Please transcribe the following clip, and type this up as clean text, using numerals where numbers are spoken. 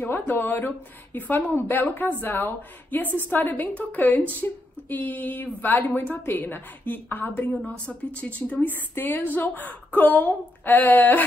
Eu adoro e formam um belo casal. E essa história é bem tocante e vale muito a pena. E abrem o nosso apetite, então estejam com